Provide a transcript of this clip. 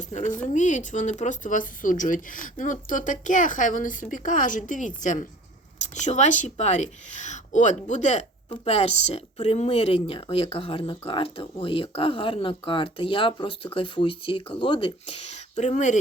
Не розуміють, вони просто вас осуджують. Ну, то таке, хай вони собі кажуть, дивіться, що в вашій парі от буде, по-перше, примирення. Ой, яка гарна карта, ой, яка гарна карта. Я просто кайфую з цієї колоди. Примирення.